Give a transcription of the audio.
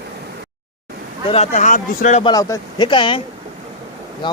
तर आता हा दुसरा डब्बा लावतात. हे काय आहे?